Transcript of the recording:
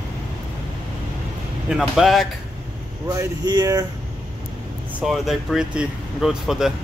In a back right here. So they're pretty good for the